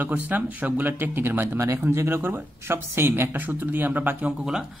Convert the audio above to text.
করছিলাম সবগুলো টেকনিকের মাধ্যমে, আর এখন যেগুলো করবো সব সেম একটা সূত্র দিয়ে আমরা বাকি অঙ্কগুলো।